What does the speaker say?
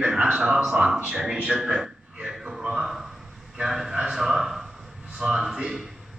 10 سنتي. شايفين شقة كبرها كانت 10 سنتي.